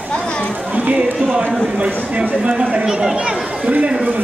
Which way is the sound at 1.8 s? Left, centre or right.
Right.